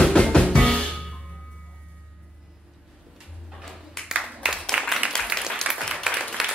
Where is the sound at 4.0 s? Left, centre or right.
Centre.